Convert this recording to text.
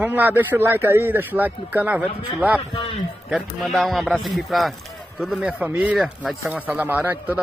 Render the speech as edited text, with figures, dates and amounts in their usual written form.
Vamos lá, deixa o like aí, deixa o like no canal Vento de Chulapa. Quero te mandar um abraço aqui pra toda a minha família, lá de São Gonçalo do Amarante, toda